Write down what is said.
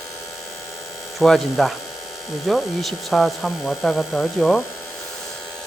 좋아진다. 그죠? 24, 3 왔다 갔다 하죠.